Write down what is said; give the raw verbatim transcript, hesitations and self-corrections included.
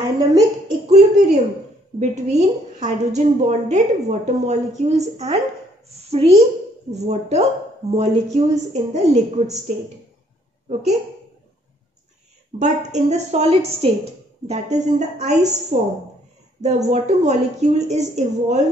Dynamic equilibrium between hydrogen bonded water molecules and free water molecules in the liquid state. Okay. But in the solid state, that is in the ice form, the water molecule is evolved.